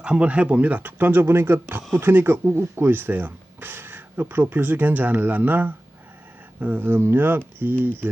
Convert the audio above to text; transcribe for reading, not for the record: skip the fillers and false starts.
한번 해봅니다. 툭 던져보니까 턱 붙으니까 웃고 있어요. 프로필수 괜찮을라나? 음력 2,